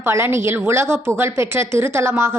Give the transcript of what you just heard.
பழனியில் உலக புகழ்பெற்ற திருத்தலமாக